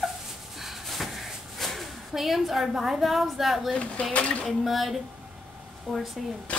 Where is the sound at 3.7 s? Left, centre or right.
Left.